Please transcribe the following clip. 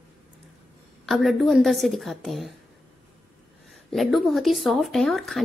अब लड्डू अंदर से दिखाते हैं। लड्डू बहुत ही सॉफ्ट हैं और खाने।